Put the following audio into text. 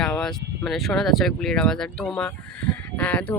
আওয়াজ, মানে শোনা যাচ্ছিল গুলির আওয়াজ। আর ধোঁয়া।